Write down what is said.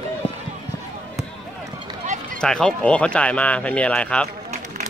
จ่ายเขาโอ้เขาจ่ายมาไม่มีอะไรครับ